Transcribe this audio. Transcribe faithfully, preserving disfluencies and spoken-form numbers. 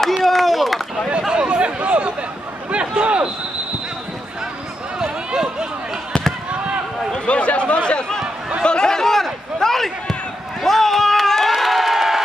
Vamos, César, vamos, César! Vamos, César! Agora! Dale! Boa!